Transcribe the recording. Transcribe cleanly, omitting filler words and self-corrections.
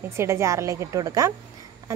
മിക്സിയുടെ ജാറിലേക്ക് ഇട്ട് കൊടുക്കാം.